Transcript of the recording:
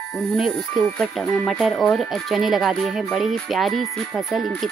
उन्होंने उसके ऊपर मटर और चने लगा दिए हैं। बड़ी ही प्यारी सी फसल इनकी।